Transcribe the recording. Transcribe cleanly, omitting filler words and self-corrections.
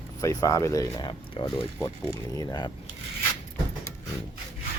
ไฟฟ้าไปเลยนะครับ ก็โดยกดปุ่มนี้นะครับ